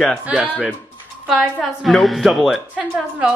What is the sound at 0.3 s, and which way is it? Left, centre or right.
Speech, centre.